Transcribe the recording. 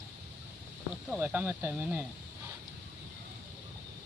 তো ভাই কামের টাইমে নে।